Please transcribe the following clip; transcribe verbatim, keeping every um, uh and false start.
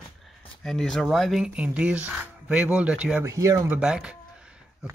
And is arriving in this bevel that you have here on the back.